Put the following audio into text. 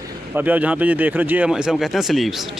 अभी आप जहाँ पे ये देख रहे हो, ये इसे हम कहते हैं स्लीव्स।